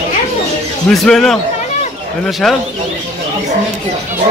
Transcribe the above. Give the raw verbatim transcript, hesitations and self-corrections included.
بالنسبة لنا هنا شحال؟